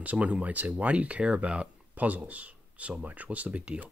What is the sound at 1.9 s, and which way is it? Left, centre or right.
Speech, right.